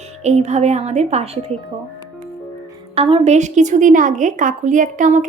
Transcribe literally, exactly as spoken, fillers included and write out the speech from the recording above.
এইভাবে আমাদের পাশে থেকো। আমার বেশ কিছুদিন আগে কাকুলি একটা আমাকে।